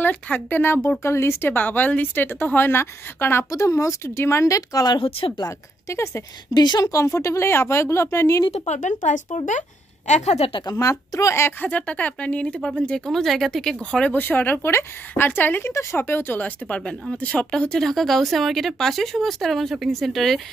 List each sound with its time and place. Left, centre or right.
0.0 s a woman's voice: left
3.4 s a woman's voice: left
5.4 s a woman's voice: left
6.5 s speech: left
6.9 s a woman's voice: left
10.7 s a woman's voice: left
11.6 s speech: centre
14.0 s a woman's voice: left; by 20.4 s centre